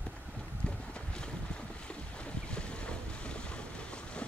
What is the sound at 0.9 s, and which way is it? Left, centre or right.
Boat, left.